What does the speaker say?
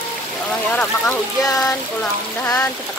Ya Allah ya Rabb, maka hujan pulang, mudahan cepat.